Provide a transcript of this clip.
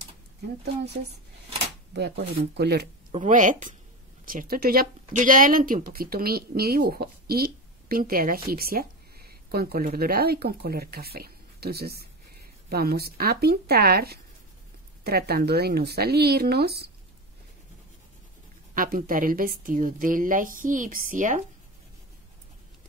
Entonces voy a coger un color red, ¿cierto? Yo ya adelanté un poquito mi dibujo y pinté a la egipcia con color dorado y con color café. Entonces vamos a pintar tratando de no salirnos, a pintar el vestido de la egipcia.